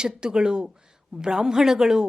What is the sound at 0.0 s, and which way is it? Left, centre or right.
A woman's voice, centre.